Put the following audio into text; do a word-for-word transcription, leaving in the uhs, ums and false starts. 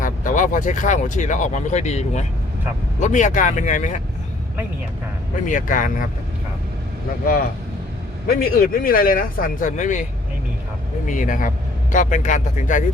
ครับแต่ว่าพอเช็คค่าหัวฉีดแล้วออกมาไม่ค่อยดีถูกไหม ครับ รถมีอาการเป็นไงไหมฮะ ไม่มีอาการ ไม่มีอาการนะครับ ครับ แล้วก็ไม่มีอืดไม่มีอะไรเลยนะ สั่นสั่นไม่มี ไม่มีครับ ไม่มีนะครับ ก็เป็นการตัดสินใจที่